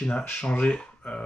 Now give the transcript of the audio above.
A changé.